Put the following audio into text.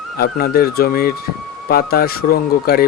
আপনাদের জমির পাতা সুড়ঙ্গকারী।